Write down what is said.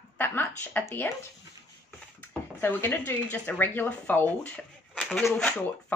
That much at the end. So we're going to do just a regular fold, a little short fold.